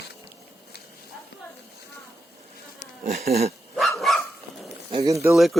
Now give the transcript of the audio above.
А він далеко.